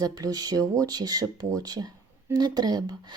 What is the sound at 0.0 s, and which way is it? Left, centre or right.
Speech, right.